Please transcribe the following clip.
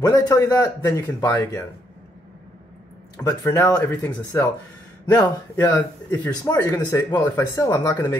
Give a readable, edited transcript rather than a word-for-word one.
When I tell you that, then you can buy again. But for now, everything's a sell. Now, if you're smart, you're going to say, well, if I sell, I'm not going to make